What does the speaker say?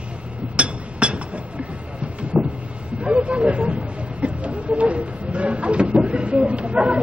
Halika, halika. Halika na. Ay,